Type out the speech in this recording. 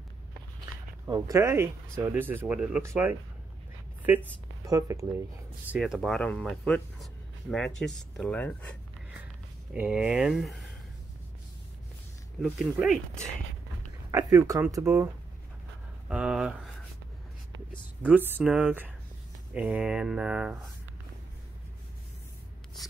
Okay, so this is what it looks like. Fits perfectly. See at the bottom of my foot, matches the length, and looking great. I feel comfortable. It's good snug, and it's